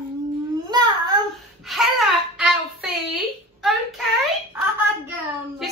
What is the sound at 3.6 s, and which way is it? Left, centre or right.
Child singing, centre.